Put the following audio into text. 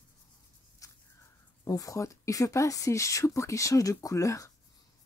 On frotte. Il fait pas assez chaud pour qu'il change de couleur.